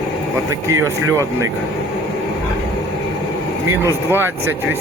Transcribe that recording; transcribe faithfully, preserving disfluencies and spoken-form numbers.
Отакий ось льодник. Мінус двадцять.